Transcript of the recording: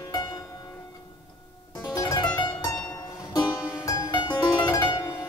(no speech)